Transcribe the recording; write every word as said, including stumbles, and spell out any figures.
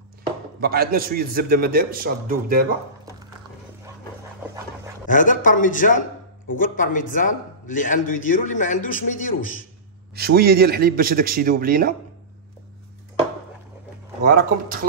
باقي عندنا شوية الزبدة ما دابش، غتذوب دابا. هذا البارميجان وقلت بارميزان، اللي عنده يديرو، اللي ما عندوش ما يديروش. شوية ديال الحليب باش هداك الشيء يذوب لينا. وراكم تخلط.